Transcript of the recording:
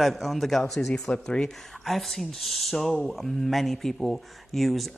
I've owned the Galaxy Z Flip3, I've seen so many people use